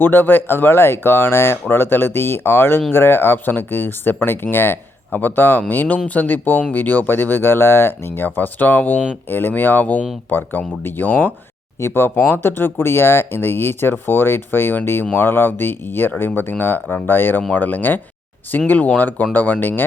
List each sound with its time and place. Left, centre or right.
0.0 s speech: left
11.8 s speech: left